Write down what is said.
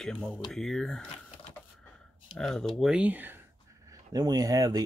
Him over here out of the way. Then we have the